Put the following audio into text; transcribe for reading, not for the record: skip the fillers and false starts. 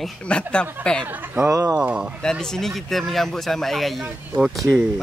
Natapel. Oh. Dan di sini kita menyambut selamat Hari Raya. Okey.